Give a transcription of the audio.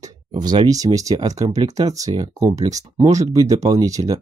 В зависимости от комплектации комплекс может быть дополнительно